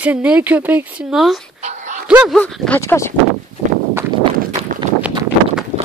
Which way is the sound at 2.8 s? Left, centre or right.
Left.